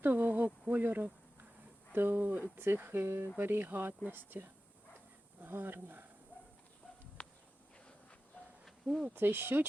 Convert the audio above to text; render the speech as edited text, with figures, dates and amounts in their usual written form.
Того кольору до цих варігатності. Гарно. Ну, цей щучка.